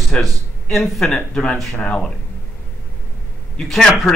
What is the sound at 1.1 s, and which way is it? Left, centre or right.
Speech, left.